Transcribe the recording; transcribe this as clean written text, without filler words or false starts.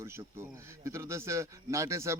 करू शकतो. मित्र, जसं नाटे साहेब.